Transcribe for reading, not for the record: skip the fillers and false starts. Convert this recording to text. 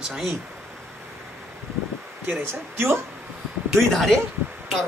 चाहिँ के रहेछ? त्यो दुई धारे।